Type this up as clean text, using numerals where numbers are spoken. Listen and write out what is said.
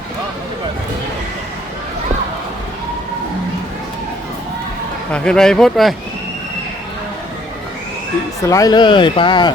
ขึ้นไปพุทธไป สไลด์เลยไป